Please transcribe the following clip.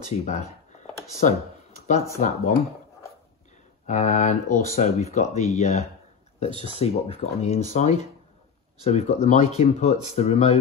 Too bad. So that's that one. And also we've got the, let's just see what we've got on the inside. So we've got the mic inputs, the remote.